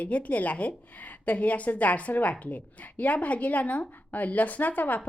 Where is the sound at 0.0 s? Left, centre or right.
Left.